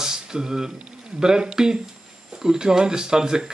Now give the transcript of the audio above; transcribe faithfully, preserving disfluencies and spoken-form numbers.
Brad Pitt ultimamente sta azzeccando.